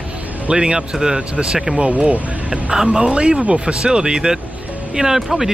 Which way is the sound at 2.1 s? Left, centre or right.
Right.